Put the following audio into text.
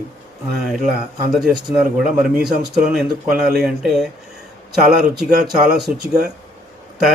ఇట్లా అందజేస్తున్నారు కూడా. మరి మీ సంస్థలోనే ఎందుకు కొనాలి అంటే చాలా రుచిగా, చాలా శుచిగా.